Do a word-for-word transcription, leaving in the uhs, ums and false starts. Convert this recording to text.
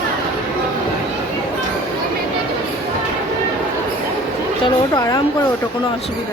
চলো ওটো, আরাম করে ওটো, কোনো অসুবিধা।